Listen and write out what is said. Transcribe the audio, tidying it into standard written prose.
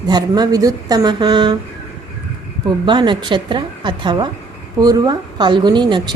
ಧರ್ಮವಿದುತ್ತಮಃ. ಪುಬ್ಬ ನಕ್ಷತ್ರ ಅಥವಾ ಪೂರ್ವ ಫಾಲ್ಗುನಿ.